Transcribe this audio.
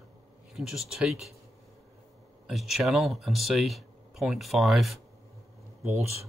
You can just take a channel and say 0.5 volts.